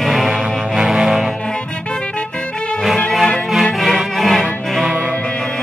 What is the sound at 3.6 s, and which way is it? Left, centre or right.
Music, centre.